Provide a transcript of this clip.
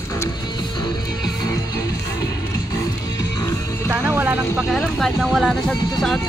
Si Tana wala nang pakialam kahit na wala na siya dito sa